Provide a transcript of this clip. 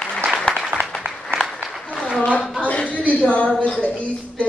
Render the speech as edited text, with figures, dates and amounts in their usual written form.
Hello, I'm Judy Darr with the East